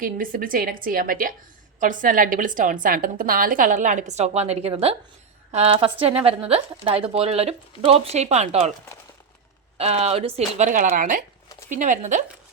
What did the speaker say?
Invisible ചെയിനൊക്കെ ചെയ്യാൻ പറ്റിയ കുറച്ച് നല്ല അടിപൊളി സ്റ്റോൺസ് ആണ് കേട്ടോ. നമുക്ക് നാല് കളറിലാണ് ഇപ്പോൾ സ്റ്റോക്ക് വന്നിരിക്കുന്നത്. ഫസ്റ്റ് തന്നെ വരുന്നത് ഇതാ ഇതുപോലുള്ളൊരു ഡ്രോപ്പ് ഷേപ്പാണ് കേട്ടോ. ഒരു സിൽവർ കളറാണ്. പിന്നെ വരുന്നത്